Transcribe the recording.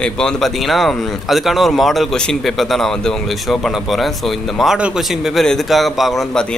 இப்போ வந்து பார்த்தீங்கன்னா அதுக்கான ஒரு model question paper தான் நான் வந்து உங்களுக்கு ஷோ பண்ண போகிறேன். ஸோ இந்த model question paper எதுக்காக பார்க்கணும்னு பார்த்தீங்கன்னா,